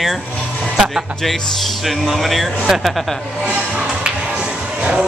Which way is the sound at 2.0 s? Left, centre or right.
Centre.